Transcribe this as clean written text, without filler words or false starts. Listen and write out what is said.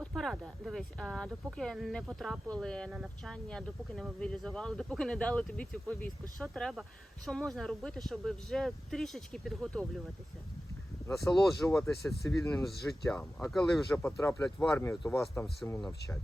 От порада, дивись, допоки не потрапили на навчання, допоки не мобілізували, допоки не дали тобі цю повістку, що треба, що можна робити, щоб вже трішечки підготовлюватися? Насолоджуватися цивільним життям. А коли вже потраплять в армію, то вас там всьому навчать.